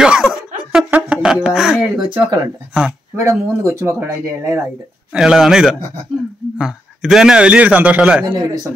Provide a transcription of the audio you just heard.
എനിക്ക് 17 കൊച്ചുമക്കളുണ്ട്. ഇവിടെ 3 കൊച്ചുമക്കളുണ്ട്. അതിന്റെ ഇളയതായത്. ഇളയതാണ് ഇത്. ഇത് തന്നെ വലിയൊരു സന്തോഷം അല്ലേ?